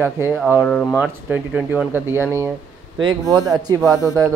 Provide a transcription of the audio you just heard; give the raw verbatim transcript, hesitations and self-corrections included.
है और March twenty twenty one का दिया नहीं है, तो एक बहुत अच्छी बात होता है।